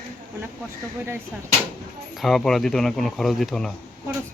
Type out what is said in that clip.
অনেক কষ্ট করে ছাড়ছে। খাওয়া পড়া দিত না, কোনো খরচ দিত না? খরচ।